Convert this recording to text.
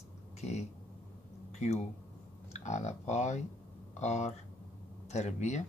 K Q على pi R تربيع.